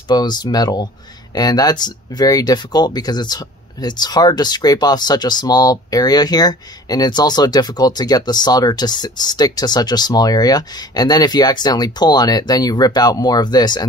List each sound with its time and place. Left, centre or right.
0.1 s speech: centre